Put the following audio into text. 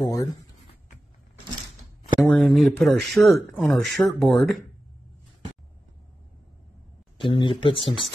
Board. And we're going to need to put our shirt on our shirt board. Gonna need to put some